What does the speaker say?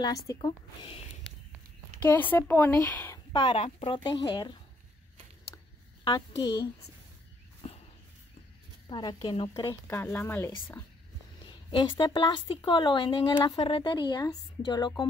Plástico que se pone para proteger aquí para que no crezca la maleza. Este plástico lo venden en las ferreterías. Yo lo compré.